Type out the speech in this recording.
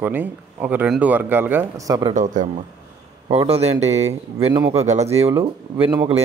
ఒక రెండు వర్గాలుగా సపరేట్ అవుతాయమ్మా. ఒకటోది ఏంటి? వెన్నుముక గల జీవులు, వెన్నుముక లేని.